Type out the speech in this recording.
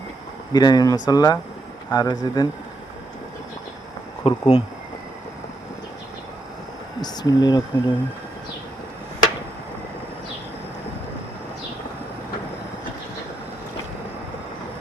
বিরিয়ানির মশলা, আর হচ্ছে দেন খুরকুম। বিসমিল্লাহির রহমানির রহিম।